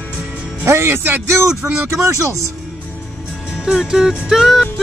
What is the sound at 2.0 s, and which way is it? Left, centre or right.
Speech, right.